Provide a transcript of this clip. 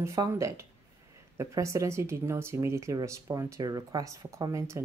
Unfounded. The presidency did not immediately respond to a request for comment on.